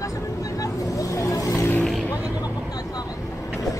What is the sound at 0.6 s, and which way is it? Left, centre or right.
Vehicle, left.